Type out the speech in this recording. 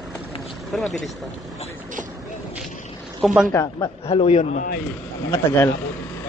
Pero mabilis to. Kung bangka, haluyon mo. Matagal.